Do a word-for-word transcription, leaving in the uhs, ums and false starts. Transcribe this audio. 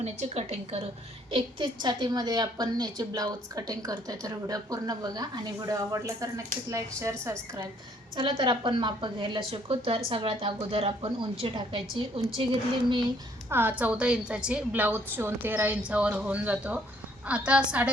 याची कटिंग करू. एकतीस छातीमध्ये आपण याची ब्लाऊज कटिंग करतोय, तर व्हिडिओ पूर्ण बघा आणि व्हिडिओ आवडला तर नक्कीच like, share, subscribe. चला तर आपण मापं घ्यायला शिकू. तर सगळ्यात अगोदर आपण उंची टाकायची. उंची घेतली मी चौदा इंचाची. ब्लाऊज शिवून तेरा इंचावर होऊन जातो. आता साडे.